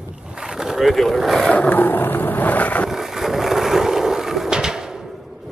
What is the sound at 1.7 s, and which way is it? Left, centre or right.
Roaring cats, left.